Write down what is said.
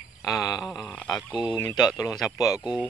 Aku minta tolong support aku.